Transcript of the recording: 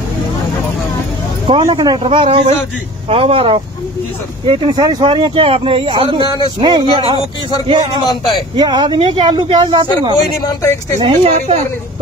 कौन है कंडक्टर? बाहर आओ भाई, आओ बाहर आओ। जी सर। ये इतनी सारी सवारियां क्या है आपने? ये आलू सर, मैंने नहीं, ये सर कोई नहीं मानता है। ये आदमी है कि आलू प्याज लाते हो? कोई नहीं मानता, एक स्टेशन नहीं आता।